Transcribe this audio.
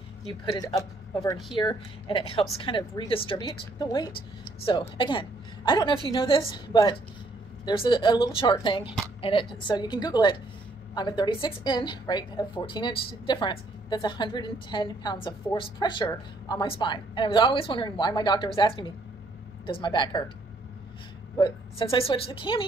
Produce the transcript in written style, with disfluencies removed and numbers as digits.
You put it up over in here and it helps kind of redistribute the weight. So again, I don't know if you know this, but there's a little chart thing, and so you can Google it. I'm a 36 in, right, a 14-inch difference. That's 110 pounds of force pressure on my spine. And I was always wondering why my doctor was asking me, does my back hurt? But since I switched to the Cami,